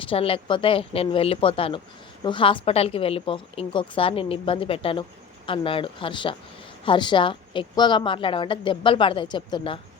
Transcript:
ఇష్టం లేకపోతే నేను వెళ్ళిపోతాను, నువ్వు హాస్పిటల్కి వెళ్ళిపో, ఇంకొకసారి నిన్ను ఇబ్బంది పెట్టను అన్నాడు హర్ష. హర్ష, ఎక్కువగా మాట్లాడావంటే దెబ్బలు పడతాయి చెప్తున్నా.